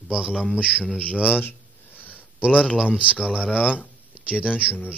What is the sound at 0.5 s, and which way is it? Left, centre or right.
Speech, right.